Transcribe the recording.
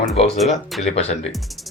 బాక్స్గా తెలియపరచండి.